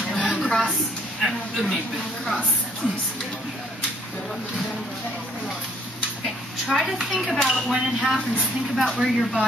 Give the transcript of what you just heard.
And we'll cross. Cross. Okay, try to think about when it happens. Think about where your body.